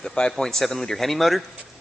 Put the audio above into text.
The 5.7 liter Hemi motor.